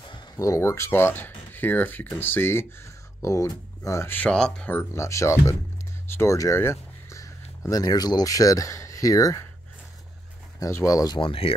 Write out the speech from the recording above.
Little work spot here, if you can see. Little shop, or not shop, but storage area. And then here's a little shed here, as well as one here.